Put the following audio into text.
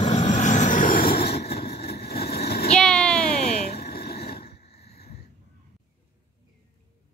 Yay!